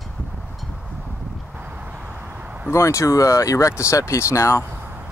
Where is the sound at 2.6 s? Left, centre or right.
Left.